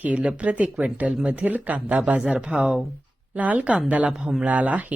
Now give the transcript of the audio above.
प्रति क्विंटलमधील कांदा बाजारभाव. लाल कांद्याला भाव मिळाला आहे.